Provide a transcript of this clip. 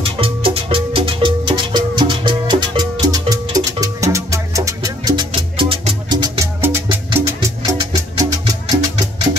(no speech)